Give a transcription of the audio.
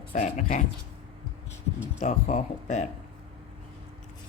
68นะคะ ตค68